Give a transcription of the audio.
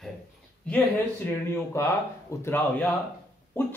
है। यह है श्रेणियों का उतराव या उच्च।